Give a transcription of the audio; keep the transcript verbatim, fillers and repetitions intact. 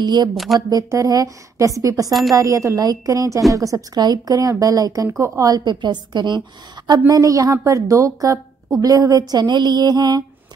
लिए बहुत बेहतर है। रेसिपी पसंद आ रही है तो लाइक करें, चैनल को सब्सक्राइब करें और बेल आइकन को ऑल पे प्रेस करें। अब मैंने यहाँ पर दो कप उबले हुए चने लिए हैं।